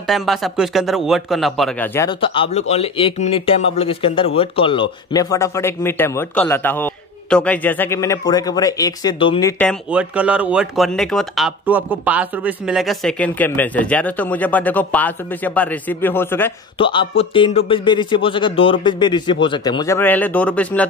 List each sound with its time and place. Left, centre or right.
0.0 s speech: centre